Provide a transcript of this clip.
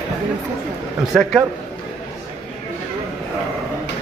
مسكر؟